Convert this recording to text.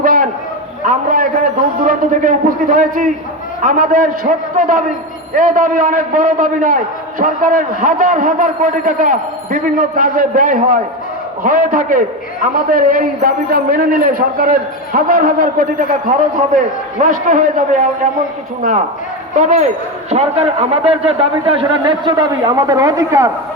আমরা এখানে দূর দূরান্ত থেকে উপস্থিত হয়েছি। আমাদের সত্য দাবি, এ দাবি অনেক বড় দাবি নয়। সরকারের হাজার হাজার কোটি টাকা বিভিন্ন কাজে ব্যয় হয়ে থাকে। আমাদের এই দাবিটা মেনে নিলে সরকারের হাজার হাজার কোটি টাকা খরচ হবে, নষ্ট হয়ে যাবে, এমন কিছু না। তবে সরকার আমাদের যে দাবিটা সেটা ন্যায্য দাবি, আমাদের অধিকার।